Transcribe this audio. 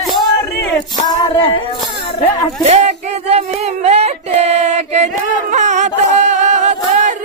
Take जमी में take माता।